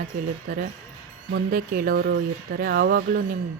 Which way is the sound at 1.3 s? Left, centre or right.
Right.